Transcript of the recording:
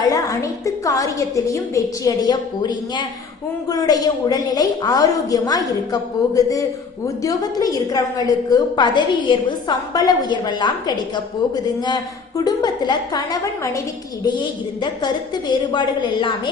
அனைத்து காரியத்திலையும் வெற்றி அடைய போறீங்க. உங்களுடைய உடல்நிலை ஆரோக்கியமா இருக்க போகுது. உத்தியோகத்துல இருக்கிறவங்களுக்கு பதவி உயர்வு, சம்பள உயர்வெல்லாம் கிடைக்க போகுதுங்க. குடும்பத்துல கணவன் மனைவிக்கு இடையே இருந்த கருத்து வேறுபாடுகள் எல்லாமே